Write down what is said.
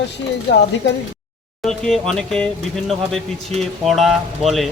এই যে আধিকারিক কে অনেকে বিভিন্নভাবে পিছিয়ে পড়া বলে।